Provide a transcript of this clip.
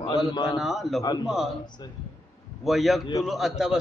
والغنیٰ لہ المال۔ صحیح۔ ویقتل۔